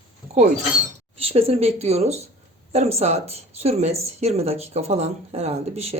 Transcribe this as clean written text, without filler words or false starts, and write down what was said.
Koyduk. Pişmesini bekliyoruz. Yarım saat sürmez. 20 dakika falan herhalde pişer.